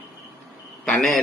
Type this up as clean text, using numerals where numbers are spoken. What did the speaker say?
തന്നെ.